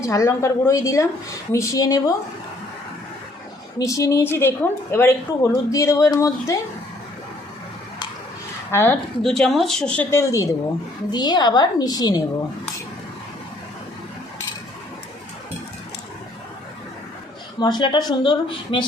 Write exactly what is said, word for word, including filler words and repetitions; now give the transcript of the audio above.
ঝাল লঙ্কার গুঁড়োই দিলাম, মিশিয়ে নেব। মিশিয়ে নিয়েছি দেখুন। এবার একটু হলুদ দিয়ে দেবো এর মধ্যে, আর দু চামচ সর্ষের তেল দিয়ে দেবো, দিয়ে আবার মিশিয়ে নেব। মশলাটা সুন্দর।